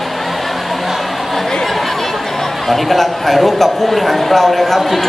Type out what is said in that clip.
ตอนนี้กำลังถ่ายรูปกับผู้บริหารของเรานะครับคุณ